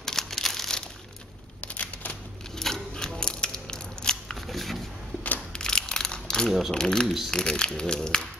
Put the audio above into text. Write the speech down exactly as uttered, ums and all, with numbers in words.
这有什么意思嘞？这？